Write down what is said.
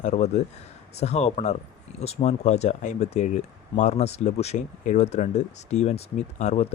60, സഹ opener Usman Khwaja 57, Marnus Labuschagne 72, Steven Smith 68.